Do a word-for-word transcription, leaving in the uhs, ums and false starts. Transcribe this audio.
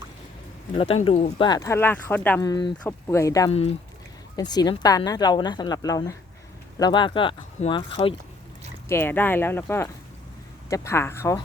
เราต้องดูว่าถ้ารากเขาดำเขาเปื่อยดำเป็นสีน้ำตาลนะเรานะสำหรับเรานะ เราว่าก็หัวเขา แก่ได้แล้วเราก็ จะผ่าเขา